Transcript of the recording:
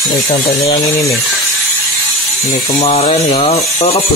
Ini contohnya yang ini nih. Ini kemarin ya.